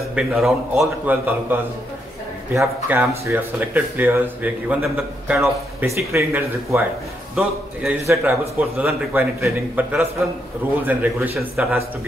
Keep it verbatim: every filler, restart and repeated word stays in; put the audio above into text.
Been around all the twelve talukas. We have camps, we have selected players, we have given them the kind of basic training that is required. Though, as you said, tribal sports doesn't require any training, but there are certain rules and regulations that has to be.